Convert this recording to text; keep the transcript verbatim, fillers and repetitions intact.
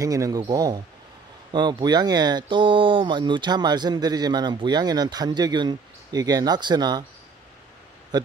생기는 거고, 어, 부양에 또 누차 말씀드리지만은 부양에는 탄저균, 이게 낙서나.